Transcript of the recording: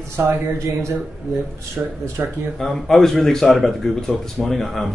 Saw here, James, that struck you? I was really excited about the Google talk this morning.